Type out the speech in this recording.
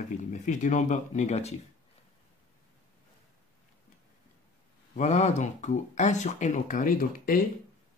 L'infini, ما فيش des nombres négatifs. Voilà, donc 1 sur n au carré, donc est.